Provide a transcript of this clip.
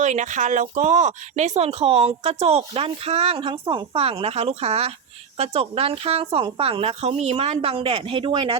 ยนะคะ แล้วก็ในส่วนของกระจกด้านข้างทั้งสองฝั่งนะคะ ลูกค้ากระจกด้านข้างสองฝั่งนะเขามีม่านบังแดดให้ด้วยนะ